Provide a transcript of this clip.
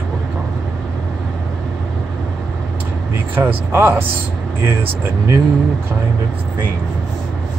Work on. Because us is a new kind of thing.